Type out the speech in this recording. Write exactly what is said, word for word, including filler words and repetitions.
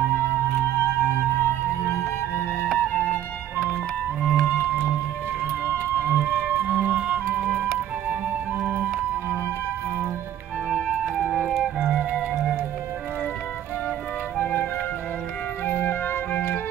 (no speech)